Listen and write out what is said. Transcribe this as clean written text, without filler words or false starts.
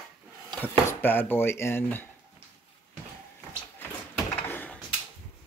Put this bad boy in.